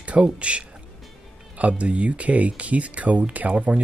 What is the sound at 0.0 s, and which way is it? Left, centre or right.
A man's voice, right.